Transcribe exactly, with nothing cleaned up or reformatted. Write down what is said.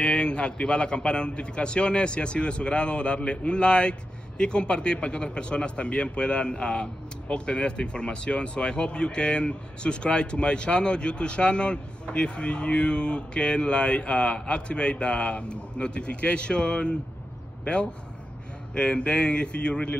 Activar la campana de notificaciones. Si ha sido de su grado, darle un like y compartir para que otras personas también puedan uh, obtener esta información. So I hope you can subscribe to my channel, YouTube channel. If you can like uh, activate the notification bell, and then if you really